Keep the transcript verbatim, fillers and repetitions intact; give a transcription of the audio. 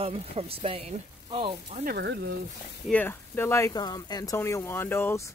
Um, from Spain. Oh, I never heard of those. Yeah, they're like um Antonio Juan dolls.